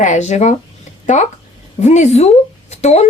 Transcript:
Мережева, так, внизу в тон.